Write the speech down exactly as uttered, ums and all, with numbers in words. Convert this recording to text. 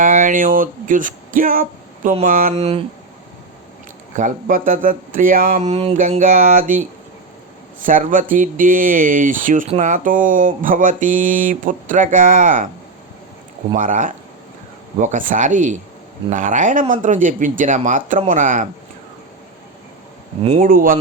నారాయణోత్యుష్క్యాప్తుమాన్ కల్పతత్ర్యాం గంగాది సర్వతీర్థేషు స్నాతో భవతి పుత్రక. కుమారా, ఒకసారి నారాయణ మంత్రం జపించిన మాత్రమున మూడు వందల.